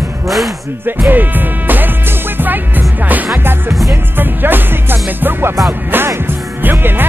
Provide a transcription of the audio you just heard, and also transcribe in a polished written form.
Crazy. To E. Let's do it right this time. I got some gents from Jersey coming through about 9. You can have.